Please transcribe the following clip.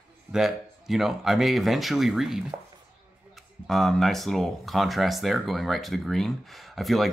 that, you know, I may eventually read. Nice little contrast there, going right to the green. I feel like